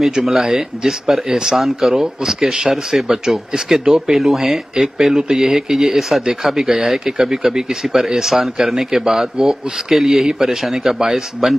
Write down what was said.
जुमला है, जिस पर एहसान करो उसके शर से बचो। इसके दो पहलू हैं। एक पहलू तो ये है कि ये ऐसा देखा भी गया है कि कभी कभी किसी पर एहसान करने के बाद वो उसके लिए ही परेशानी का बायस बन।